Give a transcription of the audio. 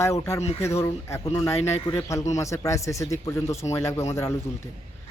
ওঠার মুখে ধরুন এখনও নাই নাই করে ফাল্গুন মাসের প্রায় শেষের দিক পর্যন্ত সময় লাগবে আমাদের আলু তুলতে।